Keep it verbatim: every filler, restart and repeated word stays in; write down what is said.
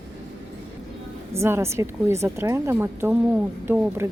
Зараз слідкую за трендами, тому добре.